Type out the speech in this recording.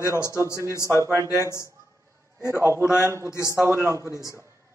অষ্টম শ্রেণীর 6.1 এর অপনয়ন প্রতিস্থাপনের অঙ্ক নিয়েছিলাম।